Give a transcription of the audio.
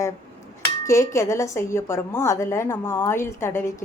Cake எதில் செய்ய போகிறோமோ அதில் நம்ம ஆயில் தடவிக்கலாம்.